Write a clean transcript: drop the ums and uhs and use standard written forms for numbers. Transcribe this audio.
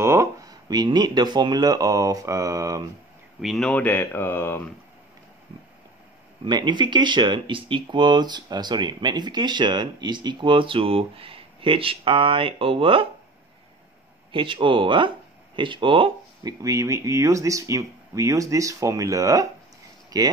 We need the formula of, we know that magnification is equal to, magnification is equal to HI over HO. HO, we use this formula. Okay.